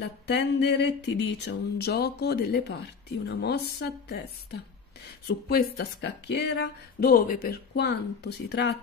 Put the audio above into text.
Attendere ti dice un gioco delle parti, una mossa a testa. Su questa scacchiera dove, per quanto si tratti